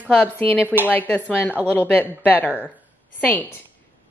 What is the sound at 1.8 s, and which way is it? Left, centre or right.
Speech, left.